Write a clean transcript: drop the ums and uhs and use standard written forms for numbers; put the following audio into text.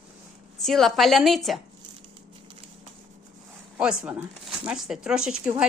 Ціла паляниця. Ось вона. Бачите, трошечки в.